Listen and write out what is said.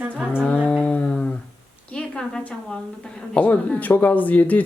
Ha. Ama çok az yediği.